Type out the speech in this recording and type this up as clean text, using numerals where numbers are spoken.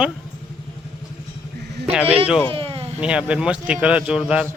નેહા બેન જો, નેહા બેન મસ્તી કરે જોરદાર.